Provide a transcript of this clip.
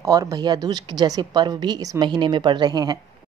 और भैया दूज जैसे पर्व भी इस महीने में पड़ रहे हैं।